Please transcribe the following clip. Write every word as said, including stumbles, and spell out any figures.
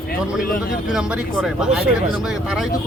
জন্ম নিবন্ধন যদি দুই নাম্বারই করে বা আইডি কার্ড দুই নাম্বারই, তারাই তো।